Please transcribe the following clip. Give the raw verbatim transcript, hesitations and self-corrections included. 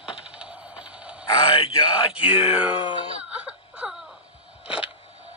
I got you.